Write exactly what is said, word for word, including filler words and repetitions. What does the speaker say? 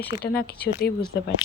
সেটা না কিছুতেই বুঝতে পারছি।